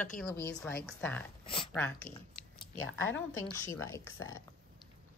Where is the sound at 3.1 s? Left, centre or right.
Left.